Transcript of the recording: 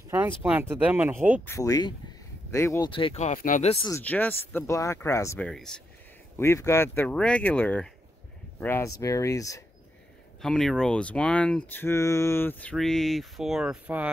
Transplanted them, and hopefully they will take off. Now this is just the black raspberries. We've got the regular raspberries. How many rows? 1, 2, 3, 4, 5.